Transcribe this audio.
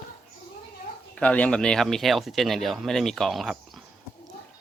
ก็เลี้ยงแบบนี้ครับ มีแค่ออกซิเจนอย่างเดียว ไม่ได้มีกรองครับ